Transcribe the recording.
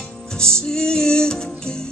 I see it again.